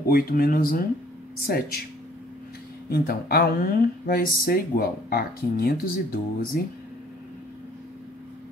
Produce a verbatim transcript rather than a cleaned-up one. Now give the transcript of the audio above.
oito menos um, sete. Então, A um vai ser igual a quinhentos e doze.